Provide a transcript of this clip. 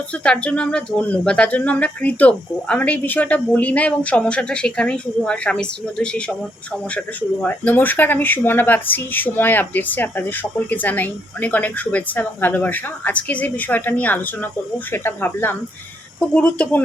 তার জন্য আমরা ধন্য বা তার জন্য আমরা কৃতজ্ঞ। আমরা এই বিষয়টা বলি না এবং সমস্যাটা সেখানেই শুরু হয়, স্বামী স্ত্রীর মধ্যে সেই সমস্যাটা শুরু হয়। নমস্কার, আমি সুমনা বাগচি, সময় আপডেটসে আপনাদের সকলকে জানাই অনেক অনেক শুভেচ্ছা এবং ভালোবাসা। আজকে যে বিষয়টা নিয়ে আলোচনা করব সেটা ভাবলাম খুব গুরুত্বপূর্ণ।